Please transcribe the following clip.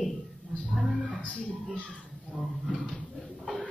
Μας πάνε ένα ταξίδι πίσω στον χρόνο.